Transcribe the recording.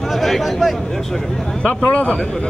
सब थोड़ा सा।